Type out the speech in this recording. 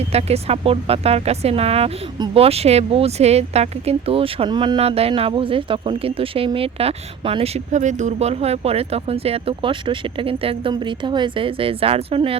তাকে সাপোর্ট বা তার কাছে না বসে বোঝে, তাকে কিন্তু সম্মান না দেয়, না বোঝে, তখন কিন্তু সেই মেয়েটা মানসিকভাবে দুর্বল হয়ে পড়ে। তখন যে এত কষ্ট সেটা কিন্তু একদম বৃথা হয়ে যায়, যে যার জন্য।